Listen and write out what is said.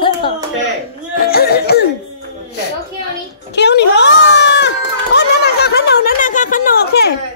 Okay. Go, Keone. Keone. Oh, Nana got Kano, Nana got Kano, okay.